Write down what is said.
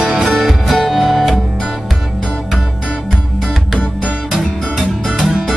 (no speech)